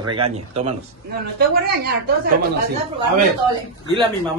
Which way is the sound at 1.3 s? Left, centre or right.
Right.